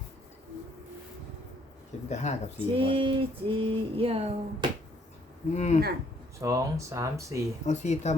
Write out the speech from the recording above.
เห็นแต่ห้ากับสี่ สี่ สี่เอี่ยว นั่น สอง สาม สี่ เอาสี่ต่ำ